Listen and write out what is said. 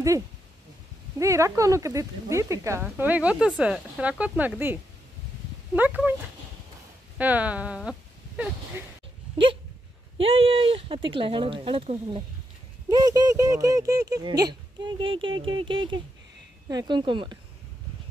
The the ರಕ್ಕೋನುಕ್ ದೀತಿಕ ಹೋಯ್ ಗೊತ್ತು sir ರಕ್ಕೋತ್ ನಾಕ್ ದಿ ನಾಕ್ ಮಿಂಟ ಗೆ ಯಾ ಯಾ ಯಾ ಅತ್ತಿಕ್ಲ ಹೇಳೋದು ಹೇಳೋದು ಕುಂಕುಮ ಗೆ ಗೆ ಗೆ ಗೆ ಗೆ ಗೆ ಗೆ ಗೆ ಗೆ ಗೆ ಗೆ ಗೆ ಗೆ ಕುಂಕುಮ.